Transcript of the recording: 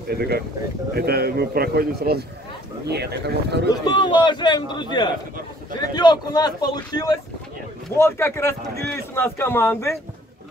Это как? Это мы проходим сразу? Нет, это во второй. Ну что, уважаемые друзья, жеребьевка у нас получилась. Вот как распределились у нас команды.